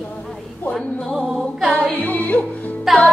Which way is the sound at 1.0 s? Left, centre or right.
Centre.